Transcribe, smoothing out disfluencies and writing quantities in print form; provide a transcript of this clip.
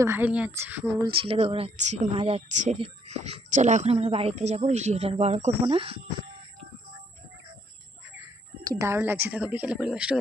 ভাই নিয়ে যাচ্ছে ফুল, ছেলে দৌড়াচ্ছে, মা যাচ্ছে। চলো এখন আমরা বাড়িতে যাবো, ভিডিওটা বড় করবো না। কি দারুণ লাগছে দেখো বিকেলে পরিবেশটা।